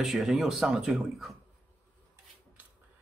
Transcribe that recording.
学生又上了最后一课。